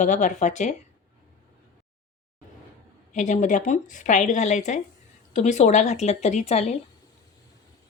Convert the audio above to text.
बघा बर्फाचे. ह्याच्यामध्ये आपण स्प्राईट घालायचं आहे. तुम्ही सोडा घातलात तरी चालेल.